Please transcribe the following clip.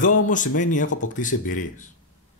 Εδώ όμως σημαίνει έχω αποκτήσει εμπειρίες.